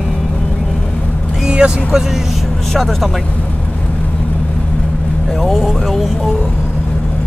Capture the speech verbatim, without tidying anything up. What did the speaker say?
E assim coisas chatas também. Eu, eu, eu,